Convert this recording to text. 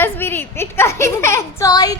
બી repeat કરી દે. Sorry.